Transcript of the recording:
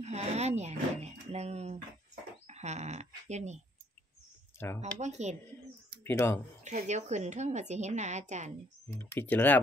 หาเนี่ย 15 อยู่นี่ เอา เอาบ่เห็น พี่น้อง ถ้าเดี๋ยวขึ้นเทิงก็สิเห็นหน้าอาจารย์ พิจารณา